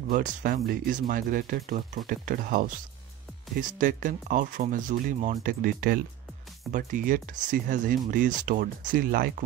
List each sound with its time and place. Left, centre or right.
0.1 s speech: right